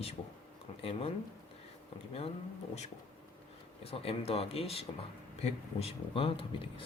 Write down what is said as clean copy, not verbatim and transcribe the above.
25. 그럼 m은 넘기면 55. 그래서 m 더하기 시그마 155가 답이 되겠습니다.